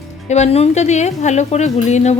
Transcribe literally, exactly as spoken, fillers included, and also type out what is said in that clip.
এবার নুনটা দিয়ে ভালো করে গুলিয়ে নেব।